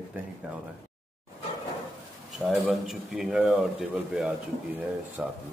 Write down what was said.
देखते हैं क्या हो रहा है। चाय बन चुकी है और टेबल पे आ चुकी है, साथ में।